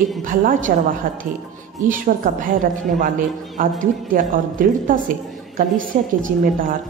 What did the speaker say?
एक भला चरवाहा थे, ईश्वर का भय रखने वाले, अद्वितीय और दृढ़ता से कलीसिया के जिम्मेदार।